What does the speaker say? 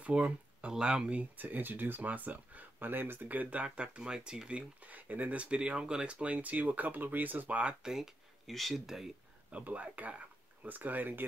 Before, allow me to introduce myself. My name is the Good Doc, Dr. Mike TV, and in this video I'm going to explain to you a couple of reasons why I think you should date a black guy. Let's go ahead and get